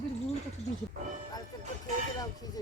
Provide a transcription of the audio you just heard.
কালকে তো খেয়েছিলাম।